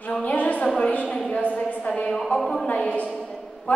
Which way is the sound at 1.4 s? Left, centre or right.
Left.